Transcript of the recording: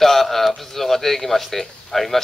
た仏像が出てきましてありま。